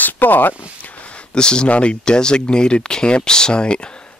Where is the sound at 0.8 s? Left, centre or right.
Left.